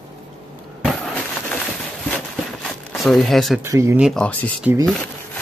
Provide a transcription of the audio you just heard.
So it has a 3 unit of CCTV.